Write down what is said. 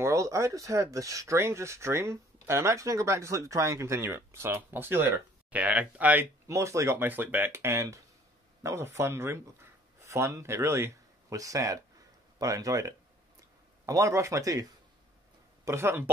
World, I just had the strangest dream, and I'm actually going to go back to sleep to try and continue it, so I'll see you later. Okay, I mostly got my sleep back, and that was a fun dream. Fun? It really was sad, but I enjoyed it. I want to brush my teeth, but a certain